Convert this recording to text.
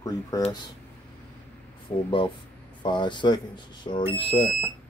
Pre-press for about 5 seconds. It's already set.